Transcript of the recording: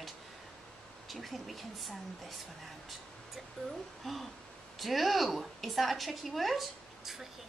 Do you think we can sound this one out? Do. Do. Is that a tricky word? Tricky.